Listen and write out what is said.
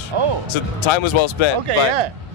Oh. So time was well spent. Okay, yeah.